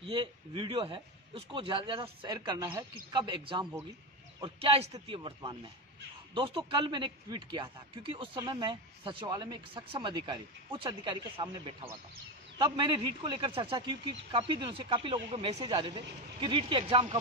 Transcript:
ये वीडियो है उसको ज़्यादा से ज़्यादा शेयर करना है कि कब एग्जाम होगी और क्या स्थिति है वर्तमान में। दोस्तों, कल मैंने एक ट्वीट किया था, क्योंकि उस समय मैं सचिवालय में एक सक्षम अधिकारी, उच्च अधिकारी के सामने बैठा हुआ था। तब मैंने रीट को लेकर चर्चा की कि काफ़ी दिनों से काफ़ी लोगों के मैसेज आ रहे थे कि रीट की एग्जाम कब।